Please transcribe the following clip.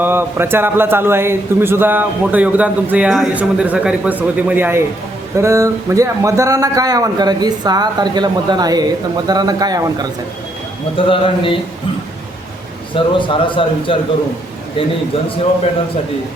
प्रचार आपला चालू आहे, तुम्ही सुद्धा मोठं योगदान तुमचं या यशोमंदिर सहकारी पतसंस्थेमध्ये आहे. तर म्हणजे मतदारांना काय आवाहन करा की 6 तारखेला मतदान आहे, तर मतदारांना काय आवाहन कराल साहेब? मतदारांनी सर्व सारासार विचार करून त्यांनी जनसेवा पॅनलसाठी.